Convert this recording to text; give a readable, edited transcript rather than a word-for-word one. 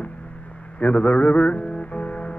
Into the river.